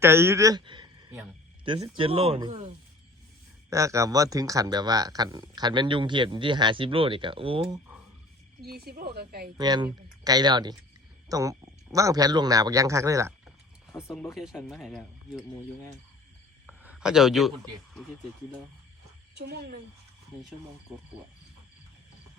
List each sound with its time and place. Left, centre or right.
0.0 s speech: centre
8.6 s speech: right
9.6 s speech: centre
13.9 s speech: centre
16.6 s a sound: centre
19.3 s speech: right